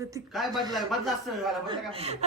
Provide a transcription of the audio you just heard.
काय बदला बदला असतं मला बदला काय म्हणतो?